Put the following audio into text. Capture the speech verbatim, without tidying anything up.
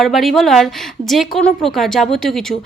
বাড়ি বলো আর যে কোনো প্রকার যাবতীয় কিছু।